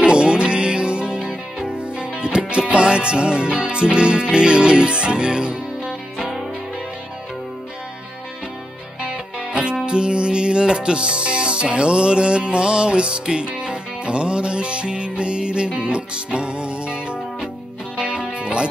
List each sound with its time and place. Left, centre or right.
0.0 s music: right
9.5 s music: right